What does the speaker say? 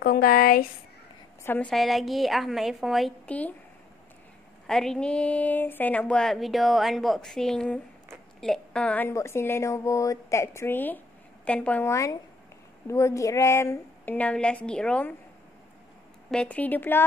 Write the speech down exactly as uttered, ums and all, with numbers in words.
Assalamualaikum guys. Sama saya lagi, Ahmad Irfan Y T. Hari ni saya nak buat video unboxing uh, unboxing Lenovo Tab tiga sepuluh titik satu, dua gigabyte RAM, enam belas gigabyte ROM. Bateri dia pula.